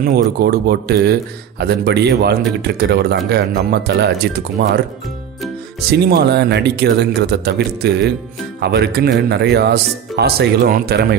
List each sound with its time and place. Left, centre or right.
0.0 s speech: right
5.9 s speech: right